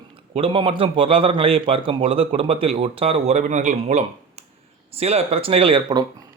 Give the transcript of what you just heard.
குடும்பம் மற்றும் பொருளாதார நிலையை பார்க்கும் பொழுது குடும்பத்தில் உற்றார் உறவினர்கள் மூலம் சில பிரச்சனைகள் ஏற்படும்.